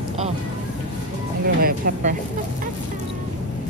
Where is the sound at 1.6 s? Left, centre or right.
Right.